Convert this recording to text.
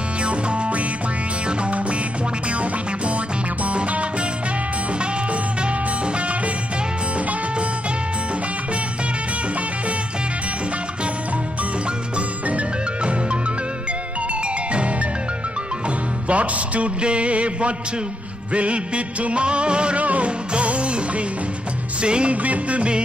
What's today, what will be tomorrow? Don't think, sing with me.